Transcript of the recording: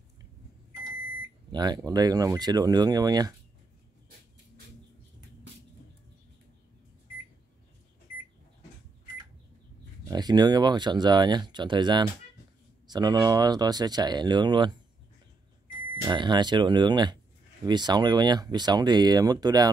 Đấy, còn đây cũng là một chế độ nướng nha bác nhé. Đấy, khi nướng các bác phải chọn giờ nhé, chọn thời gian. Sau đó nó sẽ chạy nướng luôn. Đấy, hai chế độ nướng này. Vi sóng đây các bác nhé. Vi sóng thì mức tối đa.